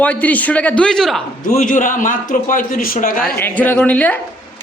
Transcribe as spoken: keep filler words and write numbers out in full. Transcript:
পঁয়ত্রিশশো টাকা দুই জোড়া। দুই জোড়া মাত্র পঁয়ত্রিশশো টাকা। আর এক জোড়া করে নিলে?